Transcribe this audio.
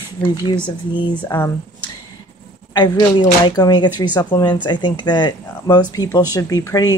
Reviews of these. I really like omega-3 supplements. I think that most people should be pretty